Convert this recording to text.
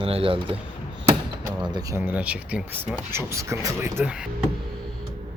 Kendine geldi. Normalde kendine çektiğim kısmı çok sıkıntılıydı.